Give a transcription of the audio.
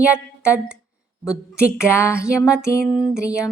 યત્તદ બુદ્ધિગ્રાહ્યમતીન્દ્રિયમ.